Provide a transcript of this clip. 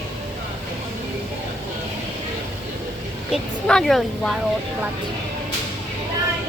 It's not really wild, but.